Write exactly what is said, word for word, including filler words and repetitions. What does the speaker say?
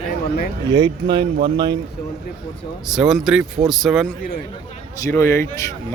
Nine one nine Eight nine one nine seven three four seven seven three four seven zero eight. Zero eight.